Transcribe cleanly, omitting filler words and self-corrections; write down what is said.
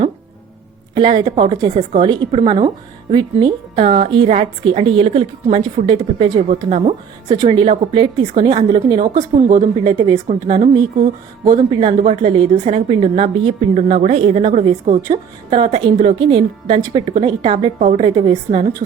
ఇలాగైతే పౌడర్ చేసేసుకోవాలి. ఇప్పుడు మనం వీటిని ఈ ర్యాట్స్కి అంటే ఎలుకలకి మంచి ఫుడ్ అయితే ప్రిపేర్ చేయబోతున్నాము. సో చూడండి, ఇలా ఒక ప్లేట్ తీసుకొని అందులోకి నేను ఒక స్పూన్ గోధుమ పిండి అయితే వేసుకుంటున్నాను. మీకు గోధుమ పిండి అందుబాటులో లేదు, శనగపిండి ఉన్నా బియ్య పిండి ఉన్నా కూడా ఏదైనా కూడా వేసుకోవచ్చు. తర్వాత ఇందులోకి నేను దంచి పెట్టుకున్న ఈ టాబ్లెట్ పౌడర్ అయితే వేస్తున్నాను.